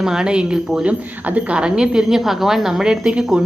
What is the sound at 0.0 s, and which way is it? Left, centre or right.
A woman's voice, centre.